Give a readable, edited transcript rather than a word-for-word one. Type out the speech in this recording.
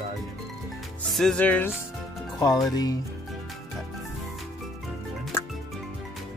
Scissors quality cuts.